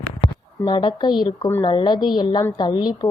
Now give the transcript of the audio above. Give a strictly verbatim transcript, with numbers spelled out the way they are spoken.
நடக்க இருக்கும் நல்லது எல்லாம் தள்ளி.